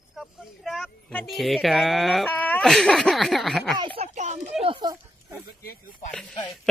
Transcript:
ขอบคุณครับ โอเคครับ ได้สักกำ เมื่อกี้คือฝันไป